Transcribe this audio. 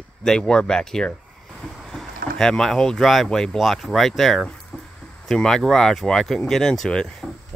They were back here. Had my whole driveway blocked right there through my garage where I couldn't get into it.